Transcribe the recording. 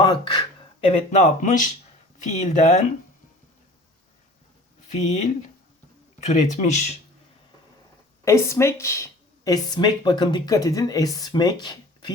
Evet, ne yapmış? Fiilden fiil türetmiş. Esmek, esmek, bakın dikkat edin, esmek.